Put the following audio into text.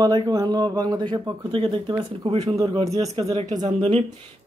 আলাইকুম। হ্যালো বাংলাদেশের পক্ষ থেকে দেখতে পাচ্ছেন খুবই সুন্দর গর্জিয়াস কাজের একটা জামদানি।